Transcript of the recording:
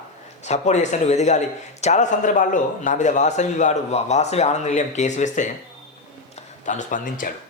Support చేస్తాను, నువ్వు ఎదగాలి. చాలా సందర్భాల్లో నా మీద వాసవి ఆనంద నిలయం కేసు వేస్తే తను స్పందించాడు.